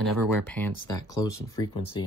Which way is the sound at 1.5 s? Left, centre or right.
Centre.